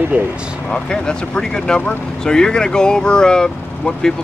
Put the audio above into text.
Days. Okay, that's a pretty good number. So you're going to go over what people